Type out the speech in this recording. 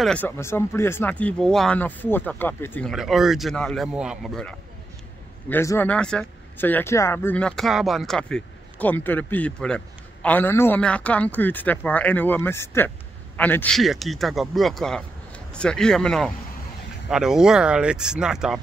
Tell yuh something, some place not even want no photocopy thing, the original dem want, my brother. Yuh see what mi a seh? So yuh can't bring no carbon copy come to the people dem. And yuh know mi a concrete step and anywhere mi step and it shake, it a go broke off. So hear mi now. A the world, it's not a